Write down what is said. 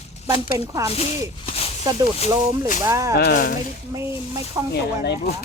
มันเป็นความที่สะดุดล้มหรือว่าเดินไม่คล่องตัวนะคะ